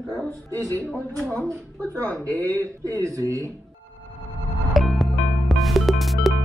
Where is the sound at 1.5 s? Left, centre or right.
Right.